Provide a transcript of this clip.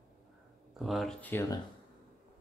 квартиры.